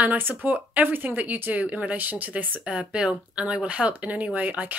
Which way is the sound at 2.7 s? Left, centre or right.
Right.